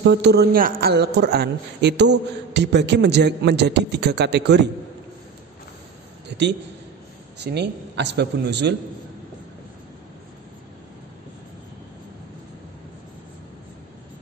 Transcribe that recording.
Turunnya Al-Quran itu dibagi menjadi tiga kategori. Jadi sini asbabun nuzul.